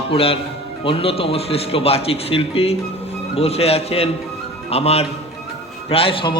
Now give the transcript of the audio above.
বাঁকুড়ার অন্যতম শ্রেষ্ঠ বাচিক শিল্পী বসে আছেন আমার প্রায়।